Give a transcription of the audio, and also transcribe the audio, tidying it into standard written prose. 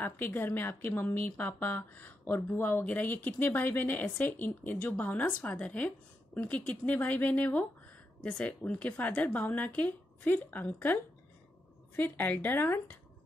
आपके घर में आपके मम्मी पापा और बुआ वगैरह, ये कितने भाई बहन हैं? ऐसे जो भावना's फादर है उनके कितने भाई बहन हैं वो, जैसे उनके फादर भावना के, फिर अंकल, फिर एल्डर आंट।